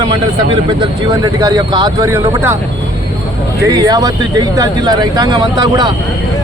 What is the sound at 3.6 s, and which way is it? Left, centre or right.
Speech, centre.